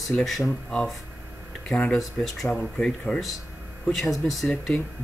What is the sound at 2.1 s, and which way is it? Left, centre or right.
Speech, centre.